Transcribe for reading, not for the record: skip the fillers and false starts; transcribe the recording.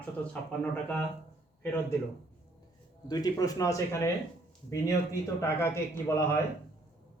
856 টাকা ফেরত দিল। দুইটি প্রশ্ন আছে এখানে। বিনিয়োগকৃত টাকাকে কি বলা হয়?